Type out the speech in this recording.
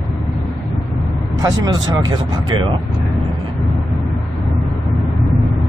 타시면서 차가 계속 바뀌어요.